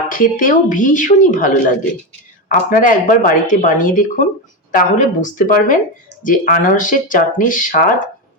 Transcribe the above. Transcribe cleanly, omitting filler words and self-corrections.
খেতেও ভীষণই ভালো লাগে। আপনারা একবার বাড়িতে বানিয়ে দেখুন, তাহলে বুঝতে পারবেন যে আনারসের চাটনির স্বাদ।